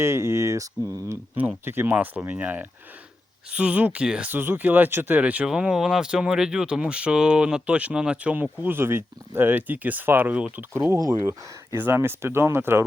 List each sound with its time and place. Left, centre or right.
0.0 s speech: right
1.4 s speech: right
2.1 s speech: right
4.3 s speech: right
8.4 s speech: right